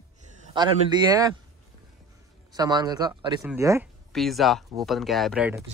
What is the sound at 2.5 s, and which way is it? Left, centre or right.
Speech, centre.